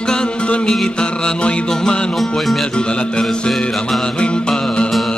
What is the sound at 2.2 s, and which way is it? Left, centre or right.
Music, centre.